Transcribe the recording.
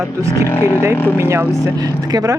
Скільки людей помінялося. Таке враження.